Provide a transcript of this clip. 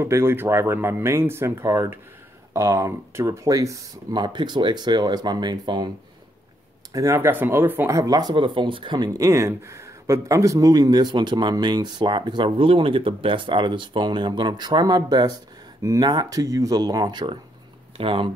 Daily driver and my main SIM card to replace my Pixel XL as my main phone. And then I've got some other phone. I have lots of other phones coming in, but I'm just moving this one to my main slot because I really want to get the best out of this phone, and I'm going to try my best not to use a launcher.